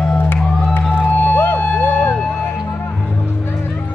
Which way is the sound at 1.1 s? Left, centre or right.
Left.